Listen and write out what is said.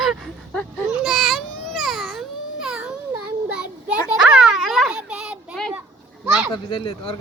গামছা ভিজাইলে।